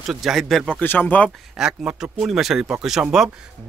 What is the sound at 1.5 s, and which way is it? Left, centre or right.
A man's voice, centre.